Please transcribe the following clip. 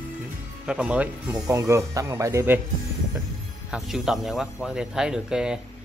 Rất là mới, một con G87DB hàng siêu tầm nha các bác. Có thể thấy được cái.